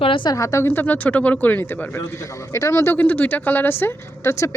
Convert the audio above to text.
করা আছে, আর হাতাও কিন্তু আপনার ছোট বড় করে নিতে পারবেন। এটার মধ্যেও কিন্তু দুইটা কালার আছে। এটা হচ্ছে।